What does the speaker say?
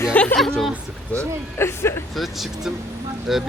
Yani çok canımı sıktı. Sonra çıktım.